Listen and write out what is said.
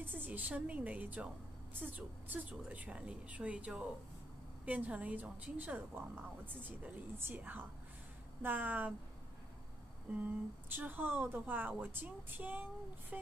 自己生命的一种自主的权利，所以就变成了一种金色的光芒。我自己的理解哈。那之后的话，我今天非。